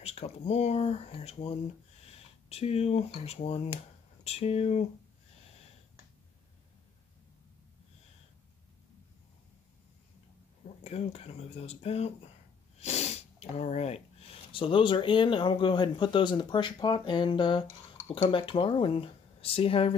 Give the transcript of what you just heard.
There's a couple more. There's 1, 2. There's 1, 2. Here we go. Kind of move those about. All right. So those are in. I'll go ahead and put those in the pressure pot, and we'll come back tomorrow and see how everything.